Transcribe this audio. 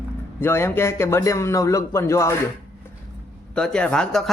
જો એમ કહે કે બર્થડે નો વ્લોગ પણ જો આવજો. તો અત્યારે ભાગ તો.